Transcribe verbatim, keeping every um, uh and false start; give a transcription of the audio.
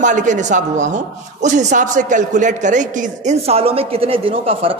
मालिक निसाब हुआ हूँ, उस हिसाब से कैलकुलेट करें कि इन सालों में कितने दिनों का फ़र्क।